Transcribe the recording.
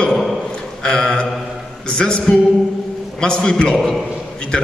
Zespół ma swój blog w internecie.